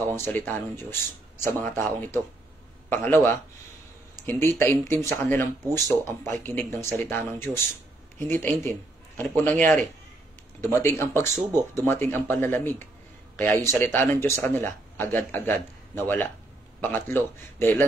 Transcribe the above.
Ang salita ng Diyos sa mga taong ito. Pangalawa, hindi taimtim sa kanilang puso ang pakikinig ng salita ng Diyos. Hindi taimtim. Ano po nangyari? Dumating ang pagsubok, dumating ang panlalamig. Kaya yung salita ng Diyos sa kanila, agad-agad nawala. Pangatlo, dahilan